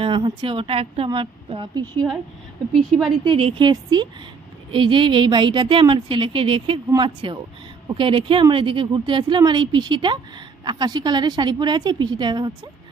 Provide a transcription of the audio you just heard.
হচ্ছে ওটা একটা আমার পিসি হয়, পিসি বাড়িতে রেখে এসেছি। এই যে এই বাড়িটাতে আমার ছেলেকে রেখে ঘুমাচ্ছে ও, ওকে রেখে আমরা এদিকে ঘুরতে যাচ্ছিলাম। আর এই পিসিটা আকাশি কালারের শাড়ি পরে আছে, এই পিসিটা হচ্ছে।